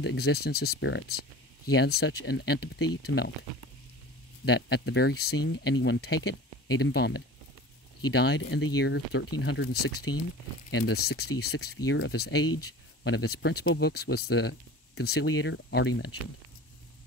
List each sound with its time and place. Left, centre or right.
0.0 s speech: left
4.5 s speech: left
11.2 s speech: left
11.5 s speech: left
12.4 s speech: left
13.0 s speech: left